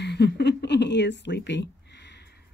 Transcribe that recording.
He is sleepy.